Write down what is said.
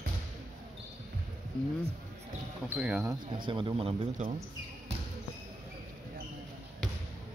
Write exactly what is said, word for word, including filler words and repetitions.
Mm. Konferera här. Ska se vad domarna blivit av.